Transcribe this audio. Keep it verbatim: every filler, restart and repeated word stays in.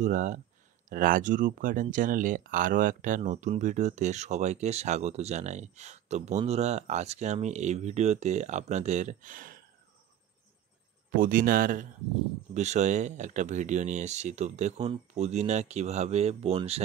বন্ধুরা, রাজু রূপ গার্ডেন চ্যানেলে আরও একটা নতুন ভিডিওতে সবাইকে স্বাগত জানাই। তো বন্ধুরা, আজকে আমি এই ভিডিওতে আপনাদের পুদিনার বিষয়ে একটা ভিডিও নিয়ে এসেছি। তো দেখুন, পুদিনা কিভাবে বনসাই।